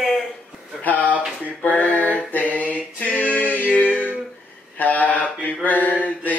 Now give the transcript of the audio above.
Happy birthday to you. Happy birthday.